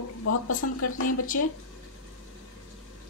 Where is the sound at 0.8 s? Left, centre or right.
Left.